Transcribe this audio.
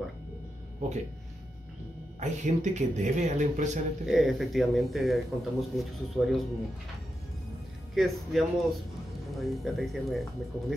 Ok. ¿Hay gente que debe a la empresa eléctrica? Efectivamente, contamos con muchos usuarios que es, digamos, bueno, ahí ya me confundí.